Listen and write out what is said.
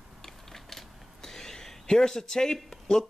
Here's the tape. Look.